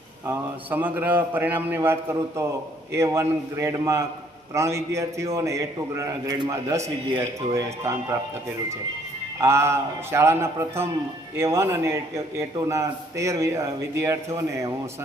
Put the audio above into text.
સમગ્ર પરિણામની વાત કરું તો A1 ગ્રેડમાં ત્રણ વિદ્યાર્થીઓ અને A2 ગ્રેડમાં 10 વિદ્યાર્થીઓએ સ્થાન પ્રાપ્ત કર્યું છે. આ શાળાના પ્રથમ A1 અને A2ના 13 વિદ્યાર્થીઓને હું.